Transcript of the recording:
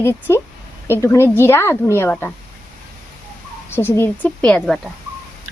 দিচ্ছি একটুখানি জিরা আর ধনিয়া বাটা, শেষে দিয়ে দিচ্ছি পেঁয়াজ বাটা।